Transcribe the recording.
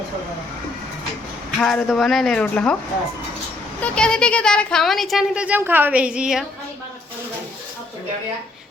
હારું, તો બનાવી લે રોટલા હો. તો કહેતી હતી કે તારે ખાવાની ઈચ્છા નહીં, તો જેમ ખાવા બેસી જઈએ.